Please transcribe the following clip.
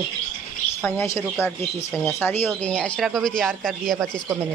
सफाइयाँ शुरू कर दी थी, सफाइयाँ सारी हो गई हैं। अशरा को भी तैयार कर दिया, बस इसको मैंने।